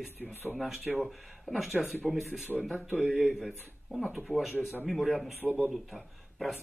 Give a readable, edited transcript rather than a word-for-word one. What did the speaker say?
S tou návštevou. A návšteva si pomyslí svoje, tak to je jej vec. Ona to považuje za mimoriadnu slobodu, tá.